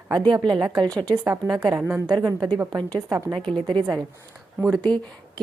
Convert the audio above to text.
आधी आपल्याला कलशाची स्थापना करा, नंतर गणपती बाप्पांची स्थापना केली तरी चालेल. मूर्ती.